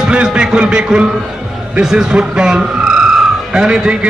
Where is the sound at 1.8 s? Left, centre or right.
Centre.